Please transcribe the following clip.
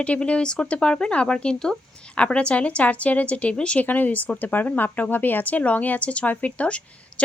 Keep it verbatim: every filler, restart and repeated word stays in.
টেবিলে ইউজ করতে পারবেন, আবার কিন্তু আপনারা চাইলে চার চেয়ারের যে টেবিল সেখানেও ইউজ করতে পারবেন। মাপটা ওভাবেই আছে। লংয়ে আছে ছয় ফিট দশ।